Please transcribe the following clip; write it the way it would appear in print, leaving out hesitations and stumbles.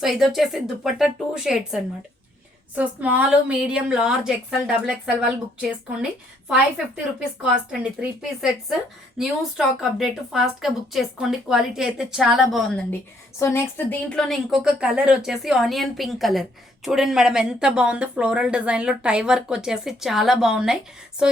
So ఇది వచ్చేసి dupatta, two shades అనమాట. So small, medium, large, XL, double XL వాళ్ళు బుక్ చేసుకోండి. ₹550 కాస్ట్ అండి. Three piece sets, new stock update, ఫాస్ట్గా బుక్ చేసుకోండి. క్వాలిటీ అయితే చాలా బాగుందండి. సో నెక్స్ట్ దీంట్లోనే ఇంకొక కలర్ వచ్చేసి onion pink colour. చూడండి మేడం, ఎంత బాగుందో. ఫ్లోరల్ డిజైన్లో టై వర్క్ వచ్చేసి చాలా బాగున్నాయి. సో.